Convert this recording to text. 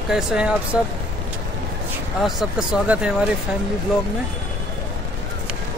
कैसे हैं आप सब? आप सबका स्वागत है हमारे फैमिली ब्लॉग में।